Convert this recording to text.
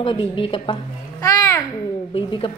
Kay baby ka pa. Ah. Oh, baby ka pa.